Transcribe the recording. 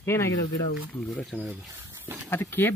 ಏನಾಗಿದೆ ಗಿಡ ಅವು? ಗಿಡ ಚೆನ್ನಾಗಿದೆ. ಅದಕ್ಕೆ.